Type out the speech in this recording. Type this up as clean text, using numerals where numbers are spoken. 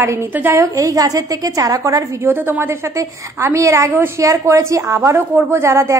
পারিনি। তো যাই হোক, এই গাছের থেকে চারা করার ভিডিও তো তোমাদের সাথে আমি এর আগেও শেয়ার করেছি, আবারও করব। যারা